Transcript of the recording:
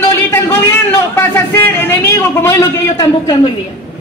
Lolita el gobierno pasa a ser enemigo, como es lo que ellos están buscando hoy día.